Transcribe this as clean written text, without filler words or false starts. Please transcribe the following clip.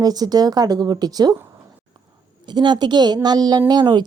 വെച്ചിട്ട് കടുക് പൊട്ടിച്ചു. ഇതിനകത്തേക്ക് നല്ലെണ്ണയാണ്.